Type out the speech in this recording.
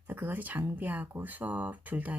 그래서 그것을 장비하고 수업 둘 다.